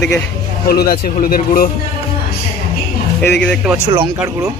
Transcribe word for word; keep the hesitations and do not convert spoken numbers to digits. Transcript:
এদিকে হলুদ আছে, হলুদের গুঁড়ো। এদিকে দেখতে পাচ্ছ লঙ্কার গুঁড়ো।